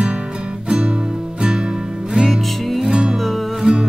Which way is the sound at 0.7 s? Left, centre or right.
Right.